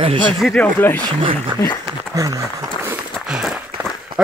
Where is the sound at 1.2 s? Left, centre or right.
Right.